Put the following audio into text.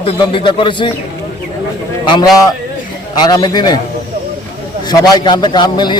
প্রতিদ্বন্দ্বিতা করেছি। আমরা আগামী দিনে সবাই কাঁধে কাঁধ মিলিয়ে।